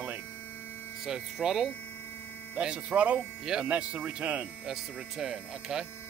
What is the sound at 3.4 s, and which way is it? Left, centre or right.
Speech, centre.